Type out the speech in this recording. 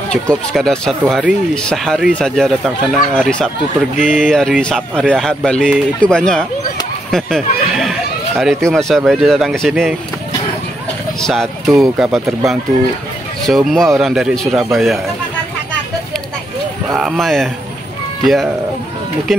Cukup sekadar satu hari, sehari saja datang sana, hari Sabtu pergi, hari Ahad balik, itu banyak. Hari itu masa Baidi datang ke sini, satu kapal terbang tu semua orang dari Surabaya. Ramai ya. Dia mungkin.